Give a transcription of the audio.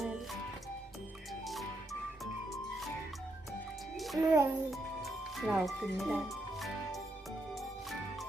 เรากินไม่ได้